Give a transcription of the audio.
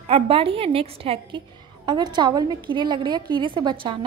अब बारी है नेक्स्ट हैक की। अगर चावल में कीड़े लग रहे हैं, कीड़े से बचाना।